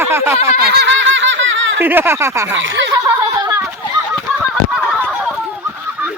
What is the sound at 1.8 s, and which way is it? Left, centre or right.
Speech, right.